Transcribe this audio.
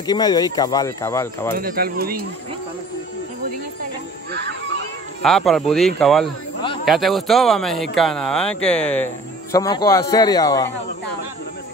Aquí medio, ahí, cabal, cabal, cabal. ¿Dónde está el budín? El budín está allá. Ah, para el budín, cabal. ¿Ya te gustó, va, mexicana? ¿Eh? Que somos cosas serias, va.